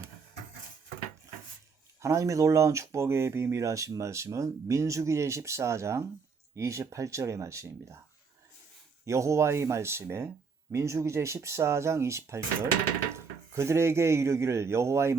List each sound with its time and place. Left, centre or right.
2.0 s speech: right
9.0 s speech: right